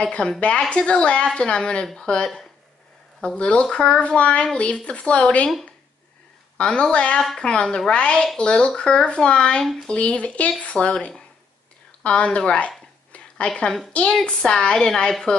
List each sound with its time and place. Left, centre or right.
0.4 s speech: left
6.6 s a woman's voice: centre
12.0 s a sound: left
13.5 s a woman's voice: centre